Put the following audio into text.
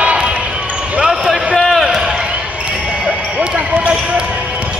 ラスト1分。もう一回交代する。